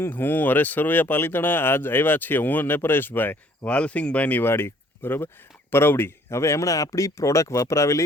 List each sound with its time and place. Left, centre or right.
0.0 s speech: left